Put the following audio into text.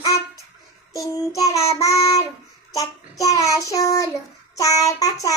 8, 3 4 12, 4 4 16, 4 5।